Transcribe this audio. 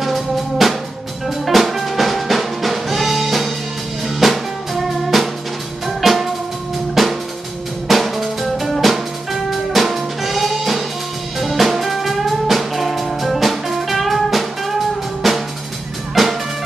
(no speech)